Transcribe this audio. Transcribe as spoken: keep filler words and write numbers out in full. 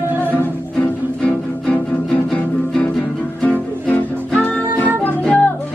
I wanna know.